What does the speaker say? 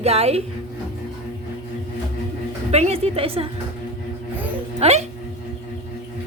Guy? Pengi tita isa. Ay!